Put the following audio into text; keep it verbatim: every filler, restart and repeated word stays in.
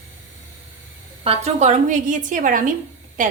পাত্র গরম হয়ে গিয়েছে, এবার আমি তেল।